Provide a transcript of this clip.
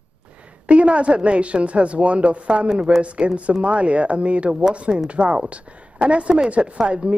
The United Nations has warned of famine risk in Somalia amid a worsening drought. An estimated 5